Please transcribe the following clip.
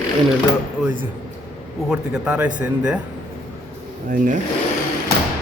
এনে হলো ওই যে উপর থেকে তারাইছেন দে এনে।